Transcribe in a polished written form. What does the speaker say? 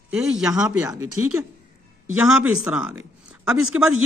ये यहाँ पे आ गई, ठीक है, यहाँ पे इस तरह आ गई। अब इसके बाद ये।